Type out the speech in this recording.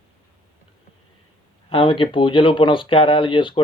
ఆమెకి పూజలు పునస్కారాలు చేసుకోవడం.